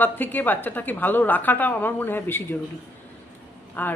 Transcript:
থেকে বাচ্চাটাকে ভালো রাখাটা আমার মনে হয় বেশি জরুরি। আর।